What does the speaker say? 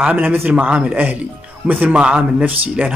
عاملها مثل ما عامل أهلي ومثل ما عامل نفسي، لأن.